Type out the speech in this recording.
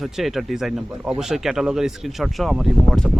হচ্ছে এটা design number. অবশ্যই ক্যাটালগের স্ক্রিনশট সহ আমার ইমো হোয়াটসঅ্যাপ।